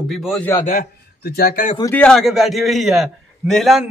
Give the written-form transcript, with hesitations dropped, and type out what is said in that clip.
भी बहुत ज्यादा है, तो चेक करें खुद ही आके बैठी हुई है। नेला।